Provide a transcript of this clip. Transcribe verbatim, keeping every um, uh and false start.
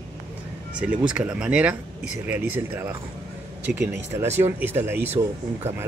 Se le busca la manera y se realiza el trabajo. Chequen la instalación, esta la hizo un camarada.